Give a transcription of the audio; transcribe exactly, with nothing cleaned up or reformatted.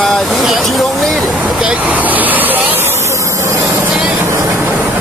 I D, but you don't need it. Okay.